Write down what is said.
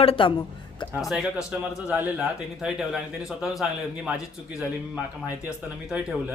पडता मग. असं एका कस्टमरचं झालेला, त्यांनी थंय ठेवलं आणि त्यांनी स्वतःहून सांगितलं की माझीच चुकी झाली, मी माका माहिती असताना मी थंय ठेवलं.